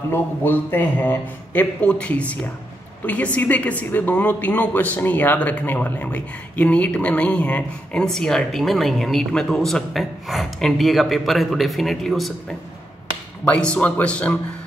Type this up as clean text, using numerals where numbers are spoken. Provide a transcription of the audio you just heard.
लोग बोलते हैं एपोथीसिया। तो ये सीधे के सीधे दोनों तीनों क्वेश्चन ही याद रखने वाले हैं भाई। ये नीट में नहीं है, एनसीईआरटी में नहीं है, नीट में तो हो सकते हैं, एनटीए का पेपर है तो डेफिनेटली हो सकते हैं। 22वां क्वेश्चन,